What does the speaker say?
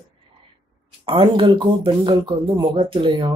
ஆண்களுக்கும் பெண்களுக்கும் வந்து முகத்திலேயோ.